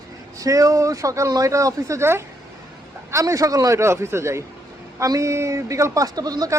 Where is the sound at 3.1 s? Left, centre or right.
Right.